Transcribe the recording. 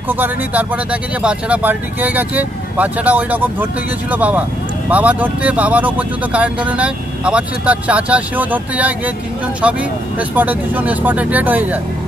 লক্ষ্য করেনি। তারপরে দেখে যে বাচ্চাটা পাল্টি খেয়ে গেছে। বাচ্চাটা ওই রকম ধরতে গিয়েছিল বাবা ধরতে, বাবারও পর্যন্ত কারেন্ট ধরে নেয়। আবার সে তার চাচা সেও ধরতে যায়, গিয়ে তিনজন সবই স্পটে, দুজন স্পটে ডেড হয়ে যায়।